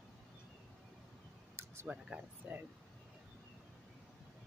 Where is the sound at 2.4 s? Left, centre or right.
Right.